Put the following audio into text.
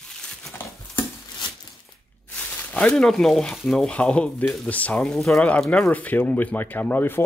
I do not know how the sound will turn out. I've never filmed with my camera before.